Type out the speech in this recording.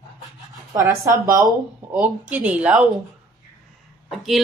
Para sabaw og kinilaw. Ang kilo.